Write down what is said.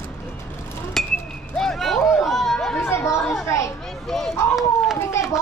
We said balls and strike. We said balls.